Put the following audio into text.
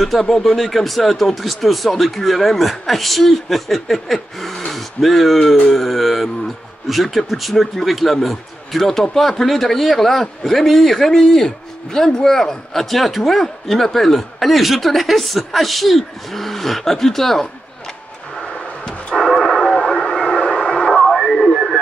De t'abandonner comme ça à ton triste sort des QRM. Hachi. Mais j'ai le cappuccino qui me réclame. Tu l'entends pas appeler derrière, là? Rémi, Rémi, viens me voir. Ah tiens, tu vois, il m'appelle. Allez, je te laisse. Hachi. À plus tard.